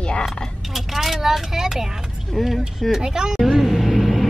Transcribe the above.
Yeah. Like I love hairbands. Like I'm.